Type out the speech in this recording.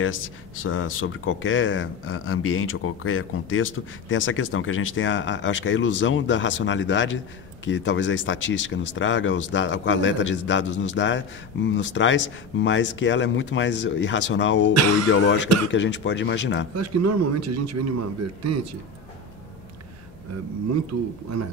Sobre qualquer ambiente ou qualquer contexto, tem essa questão que a gente tem, acho que a ilusão da racionalidade, que talvez a estatística nos traga, a coleta de dados nos traz, mas que ela é muito mais irracional ou ideológica do que a gente pode imaginar. Eu acho que normalmente a gente vem de uma vertente muito